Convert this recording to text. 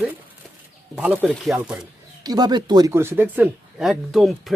ভালো করে খেয়াল করেন কিভাবে তৈরি করেছে, দেখছেন একদম।